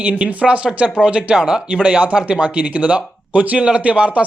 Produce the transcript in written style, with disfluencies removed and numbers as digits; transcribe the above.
Infrastructure പ്രോജക്റ്റാണ് ഇവിടെ യാഥാർത്ഥ്യമാക്കിയിരിക്കുന്നത്. കൊച്ചിയിൽ നടത്തിയ വാർത്താ